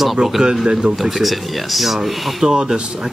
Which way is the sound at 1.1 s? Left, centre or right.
Centre.